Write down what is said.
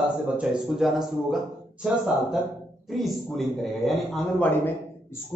से बच्चा स्कूल जाना शुरू होगा, 6 साल तक प्री स्कूलिंग करेगा, यानी आंगनबाड़ी में स्कूल।